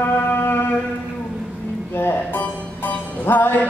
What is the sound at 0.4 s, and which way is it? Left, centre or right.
Music, left.